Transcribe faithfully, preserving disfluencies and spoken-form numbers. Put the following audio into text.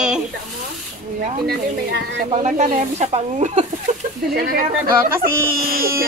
Kita mo? Ayan. Siya pang nagtanim, siya pang deliver. Oh, kasi.